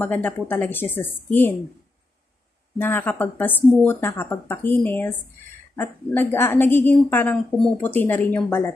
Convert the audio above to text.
Maganda po talaga siya sa skin. Nakakapagpa-smooth, nakakapagpakinis, at nagiging parang pumuputi na rin yung balat.